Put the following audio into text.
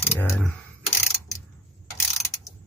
Yan.